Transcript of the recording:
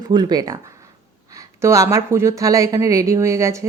ভুলবে না। তো আমার পুজোর থালা এখানে রেডি হয়ে গেছে।